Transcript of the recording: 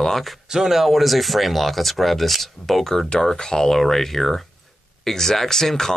Lock. So now what is a Framelock? Let's grab this Boker Dark Hollow right here. Exact same